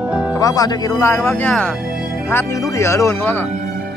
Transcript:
Các bác vào cho kịp like các bác nhá. Hát như nút đĩa luôn các bác ạ.